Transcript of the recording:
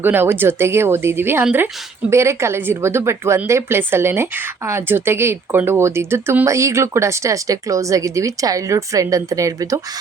ನಾವು ಜೊತೆಗೆ ಓದಿದ್ದೀವಿ. ಅಂದರೆ ಬೇರೆ ಕಾಲೇಜ್ ಇರ್ಬೋದು, ಬಟ್ ಒಂದೇ ಪ್ಲೇಸಲ್ಲೇ ಜೊತೆಗೆ ಇದ್ಕೊಂಡು ಓದಿದ್ದು. ತುಂಬ ಈಗಲೂ ಕೂಡ ಅಷ್ಟೇ ಅಷ್ಟೇ ಕ್ಲೋಸ್ ಆಗಿದ್ದೀವಿ. ಚೈಲ್ಡ್ಹುಡ್ ಫ್ರೆಂಡ್ ಅಂತಲೇ ಹೇಳ್ಬೋದು.